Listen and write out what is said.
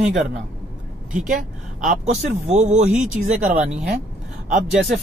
नहीं करना, ठीक है। आपको सिर्फ वो ही चीजें करवानी है। अब जैसे।